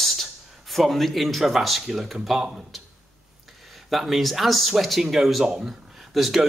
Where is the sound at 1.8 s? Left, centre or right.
Centre.